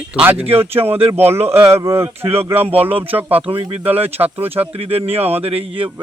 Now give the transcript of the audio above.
আজকে হচ্ছে আমাদের খিলগ্রাম বল্লভচক প্রাথমিক বিদ্যালয়ের ছাত্রছাত্রীদের নিয়ে আমাদের এই যে